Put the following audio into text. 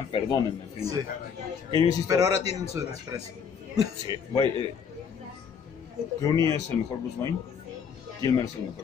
Perdónenme, Sí. Que yo insisto. Pero ahora tienen su desprecio. Sí, güey, Clooney es el mejor Bruce Wayne, Kilmer es el mejor.